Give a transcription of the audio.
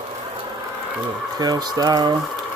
A little kale style.